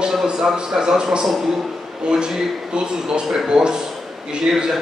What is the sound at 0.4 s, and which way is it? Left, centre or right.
Speech, centre.